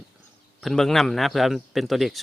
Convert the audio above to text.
เพิ่นเบิ่งนำนะเพื่อมันเป็นตัวเลข